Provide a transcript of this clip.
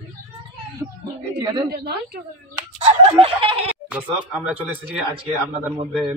ঠিক আছে দর্শক, আমরা চলে এসেছি আজকে আপনাদের মধ্যে।